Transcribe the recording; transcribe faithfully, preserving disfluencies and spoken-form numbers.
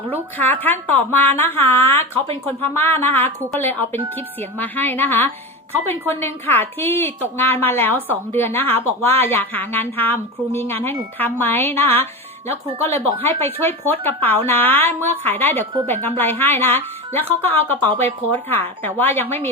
ลูกค้าท่านต่อมานะคะเขาเป็นคนพม่านะคะ ครูก็เลยเอาเป็นคลิปเสียงมาให้นะคะเขาเป็นคนหนึ่งค่ะที่ตกงานมาแล้ว สอง เดือนนะคะ บอกว่าอยากหางานทำครูมีงานให้หนูทำไหมนะคะ แล้วครูก็เลยบอกให้ไปช่วยโพสต์กระเป๋านะ เมื่อขายได้เดี๋ยวครูแบ่งกำไรให้นะ แล้วเขาก็เอากระเป๋าไปโพสต์ค่ะ แต่ว่ายังไม่มี